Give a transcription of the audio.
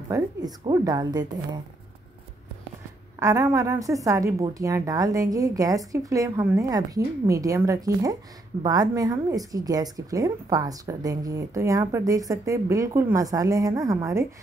पर इसको डाल देते हैं। आराम आराम से सारी बोटियां डाल देंगे। गैस की फ्लेम हमने अभी मीडियम रखी है, बाद में हम इसकी गैस की फ्लेम फास्ट कर देंगे। तो यहाँ पर देख सकते हैं बिल्कुल मसाले हैं ना हमारे।